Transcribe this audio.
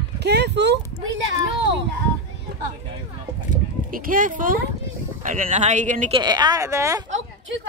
Careful. We let her. Be careful. I don't know how you're going to get it out of there. Oh, too.